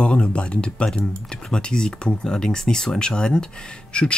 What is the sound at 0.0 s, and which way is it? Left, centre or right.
Speech, centre.